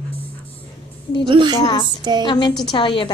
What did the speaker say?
You needed a bath. Mistake. I meant to tell you about.